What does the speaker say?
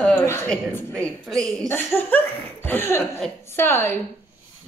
Oh dear me, please. So,